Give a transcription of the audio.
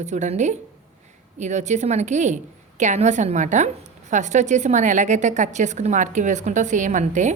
చూడండి, ఇది వచ్చేసి మనకి క్యాన్వాస్ అనమాట. ఫస్ట్ వచ్చేసి మనం ఎలాగైతే కట్ చేసుకుని మార్కింగ్ వేసుకుంటాం సేమ్ అంతే.